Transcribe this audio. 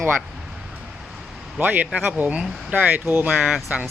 งหวัด ร้อยเอ็ดนะครับผมได้โทรมาสั่ง